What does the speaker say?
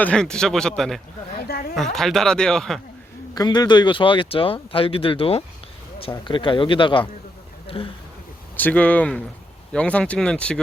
사장님 드셔보셨다네. 달달해요. 달달하대요. 금들도 이거 좋아하겠죠? 다육이들도. 자, 그러니까 여기다가 지금 영상 찍는 지금.